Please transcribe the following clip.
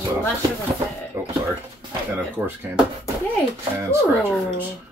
So, oh, sorry. And of course, candy. Yay. And scratchers.